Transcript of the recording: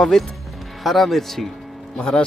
With Hara Mirchi.